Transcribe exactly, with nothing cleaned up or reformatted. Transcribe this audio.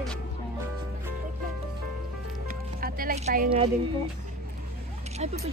Ate, like tayo nga din po. Ay,